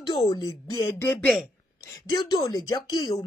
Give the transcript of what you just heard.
Dildo ò lè gbé ẹ débẹ̀. Dildo ò lè jẹ́ kí.